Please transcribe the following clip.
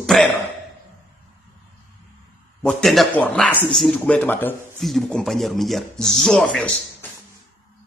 Pereira. Bo tene korajen di sina di kuma e ta mata fidju di bu kumpanheru mindjer, jovens.